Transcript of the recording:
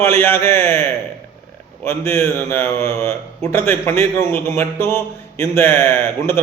குற்றவாளியாக வந்து குற்றத்தை பண்ணியிருக்கிறவங்களுக்கு மட்டும் இந்த குண்டத்தனம்.